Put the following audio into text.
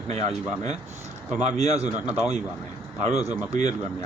200ယူပါမယ်ဗမာပြည်ကဆိုတော့2000ယူပါမယ်ဘာလို့လဲဆိုတော့မပေးတဲ့လူကများ။